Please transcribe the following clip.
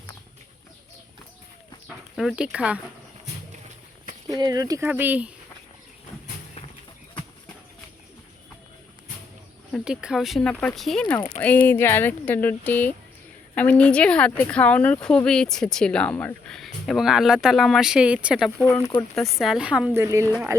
রুটি খা। কিরে, রুটি খাবি? রুটি খাও সোনা পাখি, নাও। এই যে আরেকটা রুটি। আমি নিজের হাতে খাওয়ানোর খুবই ইচ্ছে ছিল আমার, এবং আল্লাহ তাআলা আমার সেই ইচ্ছাটা পূরণ করতেছে, আলহামদুলিল্লাহ।